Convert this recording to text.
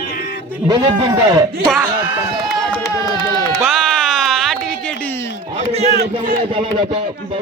दिलीप दिनकर. बा, 8 विकेटी. 8 विकेट घेतल्यामुळे त्याला जातो.